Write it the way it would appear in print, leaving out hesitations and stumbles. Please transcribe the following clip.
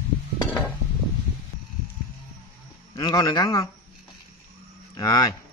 Ừ, con đừng cắn con. Rồi.